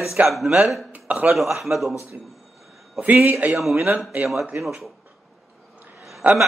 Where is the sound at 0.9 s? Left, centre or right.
Right.